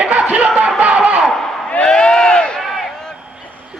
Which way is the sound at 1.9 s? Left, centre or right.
Centre.